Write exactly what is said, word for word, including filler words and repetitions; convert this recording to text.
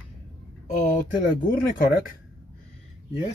O tyle górny korek jest.